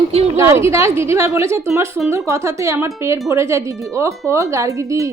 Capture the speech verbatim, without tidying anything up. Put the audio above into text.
Gargi Das দিদিভাই বলেছে, তোমার সুন্দর কথাতে আমার পেট ভরে যায় দিদি। ও হো গার্গি দি।